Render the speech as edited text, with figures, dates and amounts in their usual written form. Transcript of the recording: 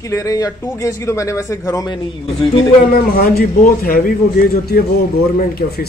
की ले रहे हैं या 2 गेज की? तो मैंने वैसे घरों में नहीं यूज हुई। 2 mm, हाँ जी, बहुत हैवी वो गेज होती है, वो गवर्नमेंट के ऑफिस।